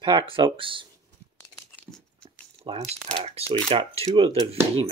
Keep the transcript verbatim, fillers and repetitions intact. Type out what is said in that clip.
Pack, folks. Last pack. So we got two of the V.